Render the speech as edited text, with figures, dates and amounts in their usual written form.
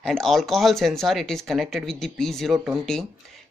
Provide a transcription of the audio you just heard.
And alcohol sensor, it is connected with the P020.